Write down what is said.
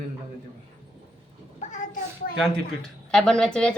ते पीठ. काय बनवायचं?